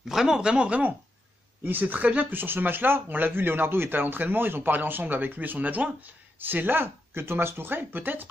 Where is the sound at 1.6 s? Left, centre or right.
Right.